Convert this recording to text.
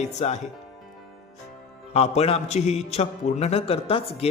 आहे. आपण आमची ही इच्छा पूर्ण न करताच.